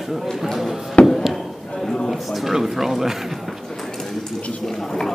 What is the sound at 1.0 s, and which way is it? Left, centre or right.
Chop, left.